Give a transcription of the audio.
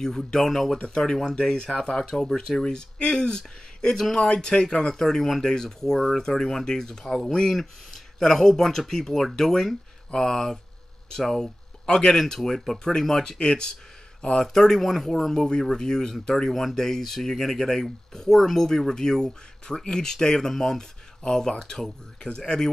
You who don't know what the 31 Days Hath October series is, it's my take on the 31 Days of Horror, 31 Days of Halloween that a whole bunch of people are doing. So I'll get into it, but pretty much it's 31 horror movie reviews in 31 days. So you're going to get a horror movie review for each day of the month of October, because